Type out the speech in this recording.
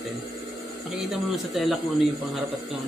Makikita mo naman sa tela kung ano yung pangharap at kung ano.